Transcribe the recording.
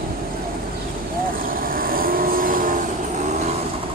(no speech)